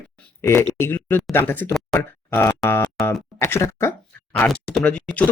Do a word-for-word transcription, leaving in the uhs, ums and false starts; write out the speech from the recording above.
এ- এগুলোর দাম থাকছে তোমার একশো টাকা। আর হচ্ছে তোমরা যদি চোদ্দ।